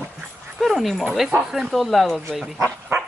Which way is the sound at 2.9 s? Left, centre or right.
Right.